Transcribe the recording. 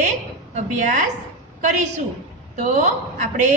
અભ્યાસ કરીશું. તો આપણે.